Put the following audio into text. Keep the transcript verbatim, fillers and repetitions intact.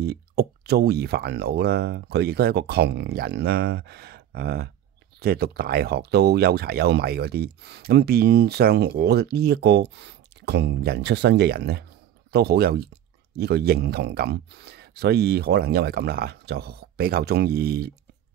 屋租而煩惱啦，佢亦都係一個窮人啦，啊，即係讀大學都憂柴憂米嗰啲。咁變相我呢一個窮人出身嘅人呢，都好有呢個認同感，所以可能因為咁啦嚇，就比較鍾意。